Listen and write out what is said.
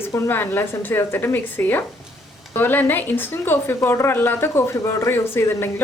Spoon vanilla essence ചേർത്തിട്ട് mix ചെയ്യുക. അതുപോലെ തന്നെ instant coffee powder അല്ലാത്ത coffee powder use ചെയ്തിട്ടുണ്ടെങ്കിൽ.